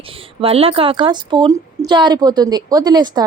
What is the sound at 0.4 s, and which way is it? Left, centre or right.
A woman's voice, right.